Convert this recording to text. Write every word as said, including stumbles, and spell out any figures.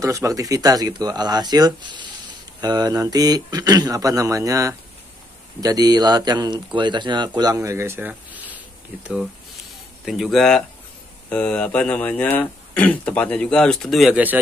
Terus beraktivitas gitu. Alhasil eh, nanti apa namanya jadi lalat yang kualitasnya kurang ya guys ya gitu. Dan juga eh, apa namanya tempatnya juga harus teduh ya guys ya.